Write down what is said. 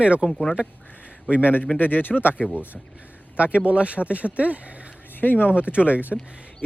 এরকম কোনো একটা ওই ম্যানেজমেন্টে যে ছিল তাকে বলছে। তাকে বলার সাথে সাথে সেই ইমাম হয়তো চলে গেছেন।